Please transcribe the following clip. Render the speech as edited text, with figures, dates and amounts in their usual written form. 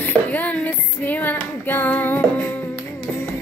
You're gonna miss me when I'm gone.